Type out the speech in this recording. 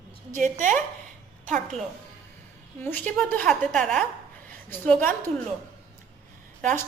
যেতে থাকলো। মুষ্টিবদ্ধ হাতে তারা স্লোগান তুলল।